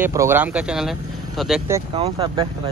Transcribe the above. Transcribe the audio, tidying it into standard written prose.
Programme का channel है। तो देखते हैं कौन सा बेस्ट।